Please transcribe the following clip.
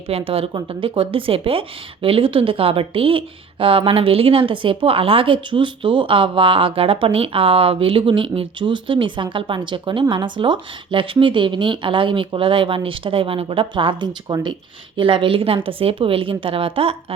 అయిపోయేంత వరకు ఉంటుంది. కొద్దిసేపే వెలుగుతుంది కాబట్టి మనం వెలిగినంతసేపు అలాగే చూస్తూ ఆ గడపని, ఆ వెలుగుని మీరు చూస్తూ మీ సంకల్పాన్ని చెప్పుకొని మనసులో లక్ష్మీదేవిని అలాగే మీ కులదైవాన్ని, ఇష్టదైవాన్ని కూడా ప్రార్థించుకోండి. ఇలా వెలిగినంతసేపు వెలిగిన తర్వాత.